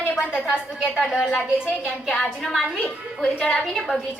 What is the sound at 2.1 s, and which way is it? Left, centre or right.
Speech, centre.